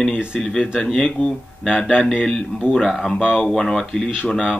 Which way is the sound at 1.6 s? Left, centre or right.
Centre.